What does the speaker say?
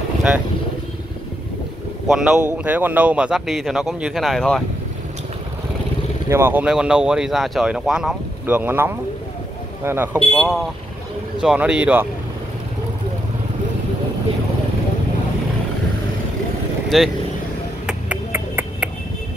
Đây. Con nâu cũng thế, con nâu mà dắt đi thì nó cũng như thế này thôi. Nhưng mà hôm nay con nâu nó đi ra trời nó quá nóng, đường nó nóng nên là không có cho nó đi được. Đi.